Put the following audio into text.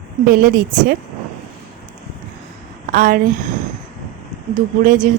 বেলে দিচ্ছে। আর দুপুরে যেহেতু।